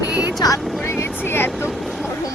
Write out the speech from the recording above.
চান করে গেছি, এত গরম।